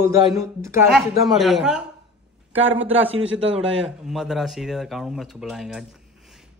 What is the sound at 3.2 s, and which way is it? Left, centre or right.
Speech, right.